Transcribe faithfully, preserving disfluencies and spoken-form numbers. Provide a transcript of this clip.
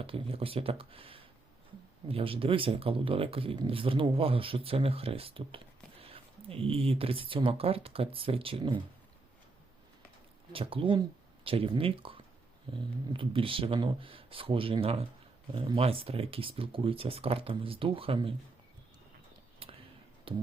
Якось я так. Я вже дивився на колоду, але якось не звернув увагу, що це не хрест тут. І тридцять сьома картка — це, ну, чаклун, чарівник. Тут більше воно схоже на майстра, який спілкується з картами, з духами. Тому